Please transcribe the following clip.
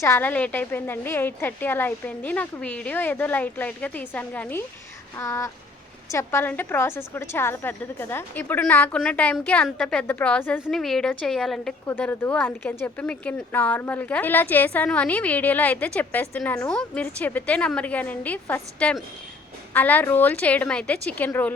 చాలా లేట్ అయిపోయిందండి, 8:30 అలా అయిపోయింది. నాకు వీడియో ఏదో లైట్ లైట్గా తీసాను కానీ చెప్పాలంటే ప్రాసెస్ కూడా చాలా పెద్దది కదా. ఇప్పుడు నాకున్న టైంకి అంత పెద్ద ప్రాసెస్ని వీడియో చేయాలంటే కుదరదు. అందుకని చెప్పి మీకు నార్మల్గా ఇలా చేశాను అని వీడియోలో అయితే చెప్పేస్తున్నాను. మీరు చెబితే నమ్మరు కానండి, ఫస్ట్ టైం అలా రోల్ చేయడం అయితే చికెన్ రోల్.